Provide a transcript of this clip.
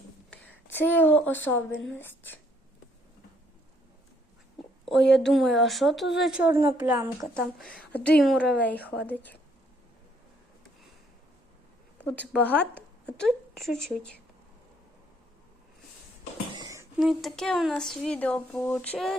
Це його особливість. О, я думаю, а що тут за чорна плямка там? А тут і муравей ходить. Тут багато, а тут чуть-чуть. Ну і таке у нас відео вийшло.